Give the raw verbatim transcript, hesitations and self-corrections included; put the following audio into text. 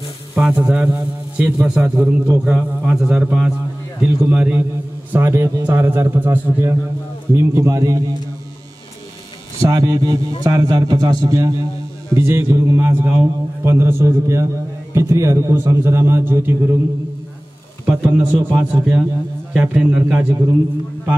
पाँच हजार, चेत प्रसाद गुरुङ पोखरा पाँच हजार पाँच, दिलकुमारी साबेद चार हजार पचास रुपियाँ, मिम कुमारी साबेद चार हजार पचास रुपियाँ, विजय गुरुङ माझगाउँ पन्ध्र सौ रुपियाँ, पितृहरूको सम्झनामा ज्योति गुरुङ पचपन्न सौ पाँच रुपियाँ, क्याप्टेन नर्काजी गुरुङ।